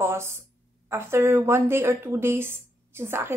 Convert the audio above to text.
Tapos, after 1 day or 2 days, yung sa akin.